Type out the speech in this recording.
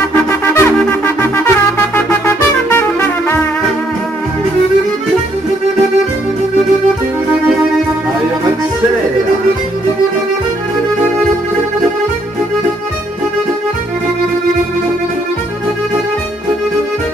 Allez, on accélère.